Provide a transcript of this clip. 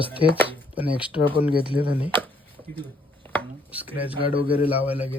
असतेच, पण एक्स्ट्रा पण घेतले त्याने. स्क्रॅच गार्ड वगैरे लावायला लागेल.